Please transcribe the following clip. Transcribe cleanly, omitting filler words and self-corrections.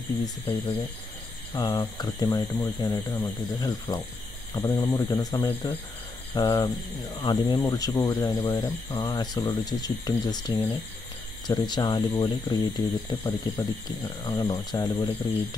PVC പൈപ്പൊക്കെ കൃത്യമായിട്ട് മുറിക്കാനായിട്ട് നമുക്കിത് ഹെൽപ്ഫുള്ളാവും. അപ്പോൾ നിങ്ങൾ മുറിക്കുന്ന സമയത്ത് ആദ്യമേ മുറിച്ച് പോകരുത്. അതിന് പകരം ആ ആക്സിലറേറ്റർ വെച്ച് ചുറ്റും ജസ്റ്റ് ഇങ്ങനെ ചെറിയ ചാല് പോലെ ക്രിയേറ്റ് ചെയ്തിട്ട് പതുക്കെ പതുക്കെ, കണ്ടോ, ചാല് പോലെ ക്രിയേറ്റ്.